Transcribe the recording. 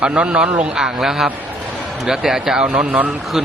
เอาน้อนๆลงอ่างแล้วครับ เหลือแต่จะเอาน้อนๆขึ้น